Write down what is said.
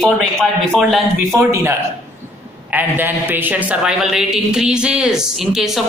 Before breakfast, before lunch, before dinner. And then patient survival rate increases in case of